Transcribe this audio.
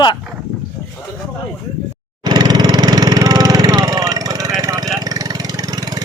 Mga bawal, punta tayo sa kabila.